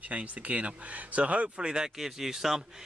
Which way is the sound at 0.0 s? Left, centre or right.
Right.